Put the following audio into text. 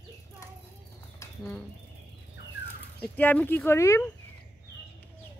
এতিয়া আমি কি কৰিম?